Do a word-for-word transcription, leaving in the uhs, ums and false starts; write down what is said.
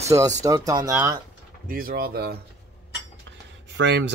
So stoked on that. These are all the frames.